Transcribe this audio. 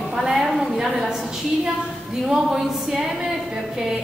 Palermo, Milano e la Sicilia di nuovo insieme perché